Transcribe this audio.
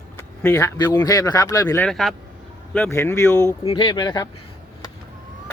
นี่ฮะวิวกรุงเทพนะครับ เริ่มเห็นเลยนะครับ เริ่มเห็นวิวกรุงเทพเลยนะครับ